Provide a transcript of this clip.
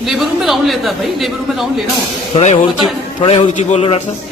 Labour room में round लेता है भाई, लेबर रूम में राउंड लेना होता है। थोड़ा ہور اچی بولو ڈاکٹر صاحب۔